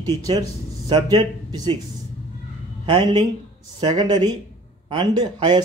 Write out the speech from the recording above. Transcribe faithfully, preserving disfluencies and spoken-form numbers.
Teachers, subject physics, handling secondary and higher.